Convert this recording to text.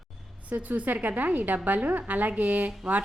So చూసారు కదా ఈ డబ్బాలు. అలాగే వాటర్.